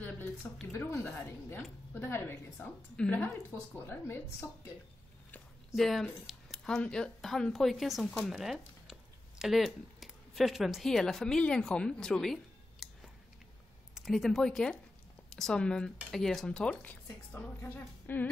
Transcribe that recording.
Vi har blivit sockerberoende här i Indien. Och det här är verkligen sant. För det här är två skålar med socker. Han pojken som kommer, eller först och främst hela familjen kom, tror vi. En liten pojke som agerar som tolk. 16 år kanske.